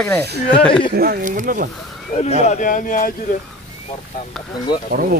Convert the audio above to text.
Nih. Iya, Bang, yang bener lah. Aduh, aneh-aneh aja deh. Tunggu. Orang.